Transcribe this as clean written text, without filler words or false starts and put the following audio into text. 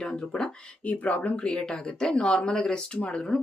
ಅಂದ್ರೂ ಕೂಡ ಈ ಪ್ರಾಬ್ಲಮ್ ಕ್ರಿಯೇಟ್ ಆಗುತ್ತೆ. ನಾರ್ಮಲ್ ಆಗಿ ರೆಸ್ಟ್ ಮಾಡಿದ್ರು.